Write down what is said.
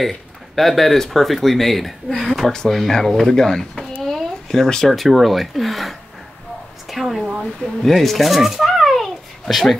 That bed is perfectly made. Clark's learning how to load a gun. Can never start too early. He's counting while he's doing it. Yeah, he's counting. I should make